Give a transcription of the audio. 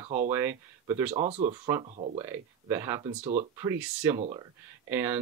Hallway, but there's also a front hallway that happens to look pretty similar. And